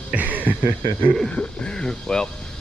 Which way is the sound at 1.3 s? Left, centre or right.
Left.